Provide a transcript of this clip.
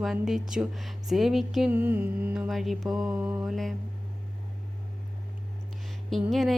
വന്ദിച്ചു സേവിക്കുന്നു വഴി പോലെ. ഇങ്ങനെ.